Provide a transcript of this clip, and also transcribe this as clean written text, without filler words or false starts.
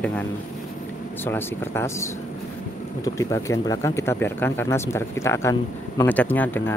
Dengan isolasi kertas. Untuk di bagian belakang kita biarkan karena sebentar kita akan mengecatnya dengan.